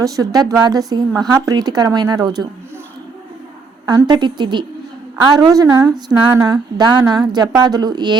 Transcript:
శుద్ధ ద్వాదశి మహాప్రీతికరమైన రోజు, అంతటి తిథి. ఆ రోజున స్నాన దాన జపాదులు ఏ